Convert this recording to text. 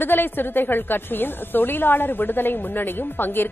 விடுதலை சிறுத்தைகள் கட்சியின் தொழிலாளர் விடுதலை முன்னணியும் பங்கேற்க.